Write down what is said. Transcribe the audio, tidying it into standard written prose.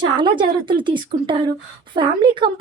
చాలా జాగ్రత్తలు తీసుకుంటారు. ఫ్యామిలీ.